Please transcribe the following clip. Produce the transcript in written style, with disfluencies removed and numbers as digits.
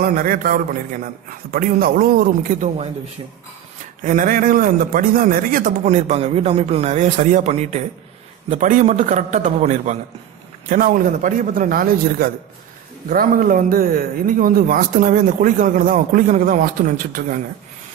நிறைய ட்ராவல் பண்ணியிருக்கேன் நான். அந்த படி வந்து அவ்வளோ ஒரு முக்கியத்துவம் வாய்ந்த விஷயம். நிறைய இடங்கள்ல அந்த படி தான் நிறைய தப்பு பண்ணியிருப்பாங்க. வீட்டு அமைப்பில் நிறைய சரியாக பண்ணிட்டு இந்த படியை மட்டும் கரெக்டாக தப்பு பண்ணியிருப்பாங்க. ஏன்னா அவங்களுக்கு அந்த படியை பற்றின நாலேஜ் இருக்காது. கிராமங்களில் வந்து இன்றைக்கி வந்து வாஸ்துனாவே அந்த குழிக்கணக்கு தான் வாஸ்து நினச்சிட்டு இருக்காங்க.